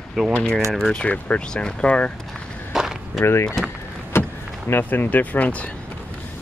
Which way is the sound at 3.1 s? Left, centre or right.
Left.